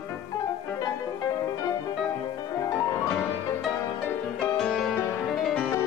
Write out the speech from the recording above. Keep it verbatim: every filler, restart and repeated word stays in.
(no speech)